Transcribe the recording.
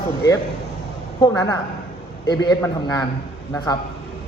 0F พวกนั้นอ่ะ ABS มันทำงานนะครับ